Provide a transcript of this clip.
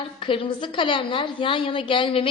Kırmızı kalemler yan yana gelmemek.